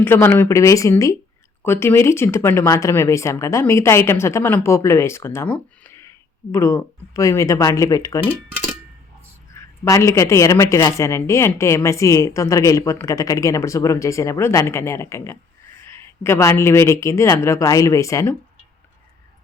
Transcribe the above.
దీంట్లో మనం ఇప్పుడు వేసింది కొత్తిమీర, చింతపండు మాత్రమే వేసాం కదా. మిగతా ఐటమ్స్ అంతా మనం పోపులో వేసుకుందాము. ఇప్పుడు పొయ్యి మీద బాండ్లి పెట్టుకొని, బాండ్లికి అయితే ఎర్రమట్టి రాశానండి. అంటే మసి తొందరగా వెళ్ళిపోతుంది కదా కడిగినప్పుడు, శుభ్రం చేసేటప్పుడు, దానికనే రకంగా. ఇంకా బాండ్లి వేడెక్కింది, అందులో ఆయిల్ వేశాను.